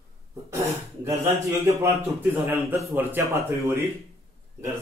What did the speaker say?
गरजांची योग्य प्रमाणात तृप्ती झाल्यानंतर वरच्या पातळीवरील गरजा.